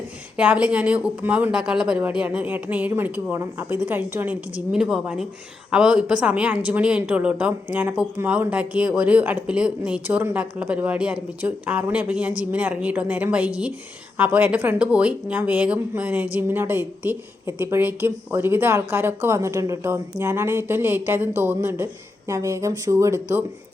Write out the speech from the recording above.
രാവിലെ ഞാൻ ഉപ്പുമാവ് ഉണ്ടാക്കാനുള്ള പരിപാടിയാണ്. ഏട്ടൻ 7 മണിക്ക് പോകണം. അപ്പോൾ ഇത് കഴിഞ്ഞിട്ട് വേണം എനിക്ക് ജിമ്മിന് പോകാൻ. അപ്പോൾ ഇപ്പോൾ സമയം 5 മണി കഴിഞ്ഞിട്ടുള്ളൂ കേട്ടോ. ഞാനപ്പോൾ ഉപ്പുമാവ് ഉണ്ടാക്കി ഒരു അടുപ്പിൽ നെയ്ച്ചോറ് ഉണ്ടാക്കാനുള്ള പരിപാടി ആരംഭിച്ചു. 6 മണിയായപ്പോഴേക്കും ഞാൻ ജിമ്മിന് ഇറങ്ങി കേട്ടോ. നേരം വൈകി. അപ്പോൾ എന്റെ ഫ്രണ്ട് പോയി. ഞാൻ വേഗം ജിമ്മിനവിടെ എത്തിയപ്പോഴേക്കും ഒരുവിധ ആൾക്കാരൊക്കെ വന്നിട്ടുണ്ട് കേട്ടോ. ഞാനാണെങ്കിൽ ഏറ്റവും ലേറ്റായതെന്ന് തോന്നുന്നുണ്ട്. ഞാൻ വേഗം ഷൂ എടുത്തു.